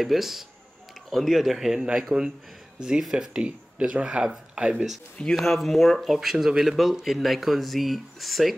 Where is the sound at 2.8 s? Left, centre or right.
Centre.